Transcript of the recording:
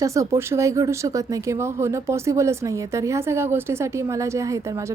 सपोर्टशिवाय घडू शकत नाही किंवा होणं पॉसिबलच नाही आहे. तर ह्या सगळ्या गोष्टीसाठी मला जे आहे तर माझ्या.